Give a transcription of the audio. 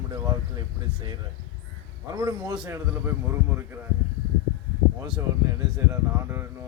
நம்முடைய வாழ்க்கையில் எப்படி செய்கிற? மறுபடியும் மோச இடத்துல போய் முறுமுறுக்கிறாங்க. மோச உடனே என்ன செய்கிறாங்க? ஆண்டவர்.